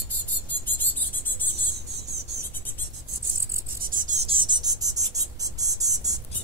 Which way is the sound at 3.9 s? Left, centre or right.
Right.